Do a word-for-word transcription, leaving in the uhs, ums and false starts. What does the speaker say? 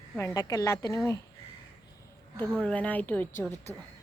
വെണ്ടയ്ക്കെല്ലാത്തിനും ഇത് മുഴുവനായിട്ട് ഒഴിച്ചു കൊടുത്തു.